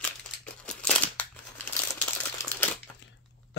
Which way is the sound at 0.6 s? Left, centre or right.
Centre.